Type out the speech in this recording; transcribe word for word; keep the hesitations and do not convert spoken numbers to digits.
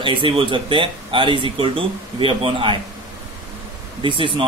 ऐसे ही बोल सकते हैं R is equal to V upon I. This is not.